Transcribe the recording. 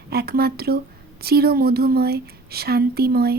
একমাত্র চিরমধুময়, শান্তিময়।